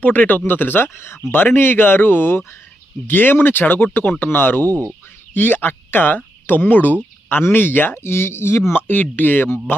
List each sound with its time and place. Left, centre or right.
0.0 s speech: left
0.9 s speech: left
1.3 s speech: left
8.7 s speech: left